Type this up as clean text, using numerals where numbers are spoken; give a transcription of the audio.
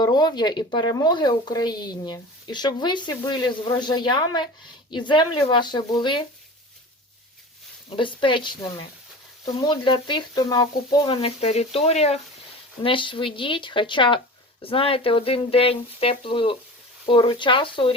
Здоров'я і перемоги Україні. І щоб ви всі були з врожаями, і землі ваші були безпечними. Тому для тих, хто на окупованих територіях, не швидіть, хоча, знаєте, один день в теплу пору часу.